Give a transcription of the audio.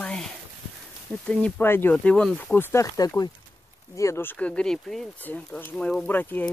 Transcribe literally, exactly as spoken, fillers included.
Это не пойдет. И вон в кустах такой дедушка гриб, видите? Тоже мы его брать я.